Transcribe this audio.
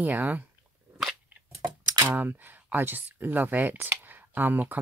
Here, I just love it. We'll come.